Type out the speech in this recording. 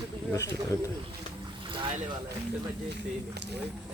বৃষ্টির পানিতে।